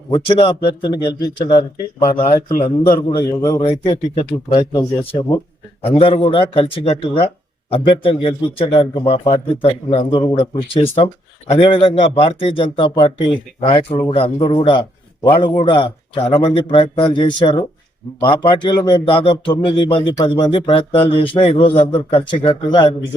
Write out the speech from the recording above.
వచ్చిన అభ్యర్థిని గెలిపించడానికి మా నాయకులు అందరూ కూడా ఎవరెవరైతే టికెట్లు ప్రయత్నం చేసామో అందరూ కూడా కలిసికట్టుగా అభ్యర్థిని గెలిపించడానికి మా పార్టీ తరఫున అందరూ కూడా కృషి చేస్తాం. అదేవిధంగా భారతీయ జనతా పార్టీ నాయకులు కూడా అందరూ కూడా వాళ్ళు కూడా చాలా మంది ప్రయత్నాలు చేశారు. మా పార్టీలో మేము దాదాపు 9 మంది 10 మంది ప్రయత్నాలు చేసినా ఈ రోజు అందరూ కలిసికట్టుగా ఆయన విజయం.